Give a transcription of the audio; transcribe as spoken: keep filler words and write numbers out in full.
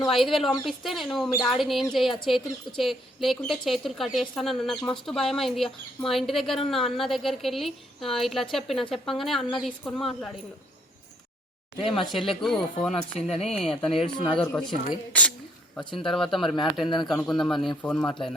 నువ్వు ఐదు వేలు పంపిస్తే నేను మీ డాడీని ఏం చేయ, చేతులు చే లేకుంటే చేతులు కట్టేస్తానన్న. నాకు మస్తు భయం అయింది. మా ఇంటి దగ్గర ఉన్న అన్న దగ్గరికి వెళ్ళి ఆ, ఇట్లా చెప్పిన, చెప్పంగానే అన్న తీసుకొని మాట్లాడిండు. అయితే మా చెల్లెకు ఫోన్ వచ్చిందని తను ఏడుస్తూ నా దగ్గరకు వచ్చింది. వచ్చిన తర్వాత మరి మ్యాటర్ ఏందని కనుక్కుందామని నేను ఫోన్ మాట్లాడినా.